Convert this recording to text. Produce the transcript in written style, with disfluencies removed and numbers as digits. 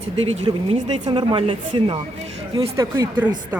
9 гривень. Мені здається, нормальна ціна. І ось такий 300.